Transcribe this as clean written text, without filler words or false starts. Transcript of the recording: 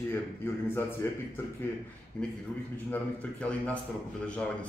I organizacije Epic trke i nekih drugih međunarodnih trke, ali i nastavak obeležavanja.